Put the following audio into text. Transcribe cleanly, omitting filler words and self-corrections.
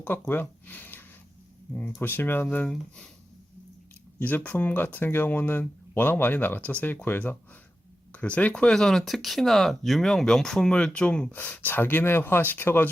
똑같고요. 보시면은 이 제품 같은 경우는 워낙 많이 나갔죠, 세이코에서. 그 세이코에서는 특히나 유명 명품을 좀 자기네화 시켜가지고.